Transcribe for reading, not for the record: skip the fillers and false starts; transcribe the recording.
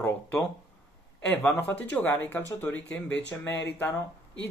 Rotto e vanno fatti giocare i calciatori che invece meritano, i